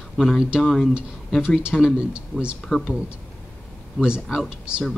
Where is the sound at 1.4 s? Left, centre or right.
Centre.